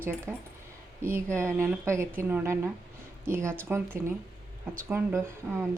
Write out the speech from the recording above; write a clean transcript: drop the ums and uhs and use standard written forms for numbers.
ಈಗ ನೆನಪಾಗೈತಿ, ನೋಡೋಣ. ಈಗ ಹಚ್ಕೊತೀನಿ. ಹಚ್ಕೊಂಡು ಒಂದು.